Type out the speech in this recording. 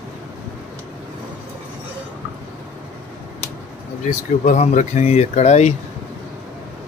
अब इसके ऊपर हम रखेंगे ये कढ़ाई।